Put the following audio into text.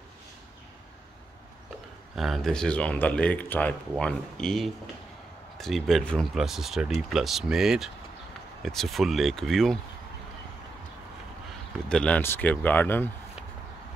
And this is on the lake, type 1E, 3 bedroom plus study plus maid. It's a full lake view with the landscape garden.